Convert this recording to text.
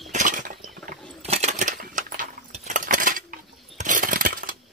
(no speech)